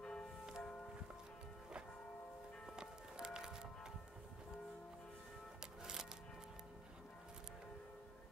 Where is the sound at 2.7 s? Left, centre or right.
Centre.